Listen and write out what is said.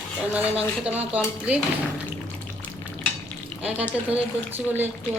তার মানে মাংসটা আমার কমপ্লিট। এক হাতে ধরে করছি বলে একটু।